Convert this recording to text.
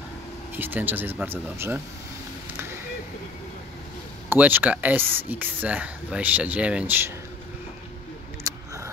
I w ten czas jest bardzo dobrze. Kółeczka SXC 29.